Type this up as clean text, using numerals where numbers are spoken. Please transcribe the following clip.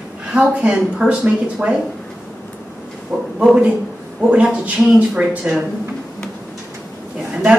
How can PERS make its way? What would have to change for it to, yeah, and